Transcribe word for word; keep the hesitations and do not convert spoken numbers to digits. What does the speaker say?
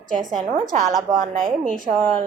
చేశాను. చాలా బాగున్నాయి మీషో.